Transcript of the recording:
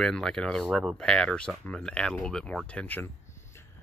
In like another rubber pad or something and add a little bit more tension.